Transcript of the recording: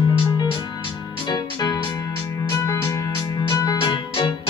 (no speech)